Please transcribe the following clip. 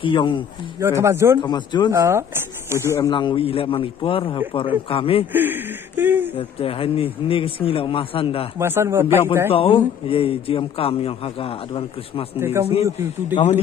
Ki yong Thomas Jones. Thomas Jones. Wa ju emlang wi i leh man ki por, ha por em kam i. Tæ heini, ni ka sngi leh u Masan da. Masan wa pynbiang pyntoh u ya i jingemkam yong ha ka advance Christmas ni ka sngi. Kamwa